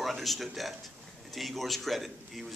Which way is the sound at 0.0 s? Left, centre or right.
Centre.